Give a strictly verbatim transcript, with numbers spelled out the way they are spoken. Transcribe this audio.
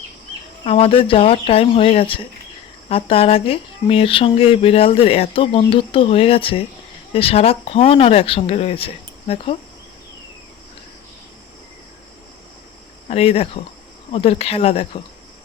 আমাদের যাওয়ার টাইম হয়ে গেছে, আর তার আগে মেয়ের সঙ্গে এই বিড়ালদের এত বন্ধুত্ব হয়ে গেছে যে সারাক্ষণ ওরা একসঙ্গে রয়েছে। দেখো, আর এই দেখো ওদের খেলা দেখো।